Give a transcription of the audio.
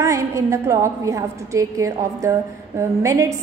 Time in the clock, we have to take care of the minutes.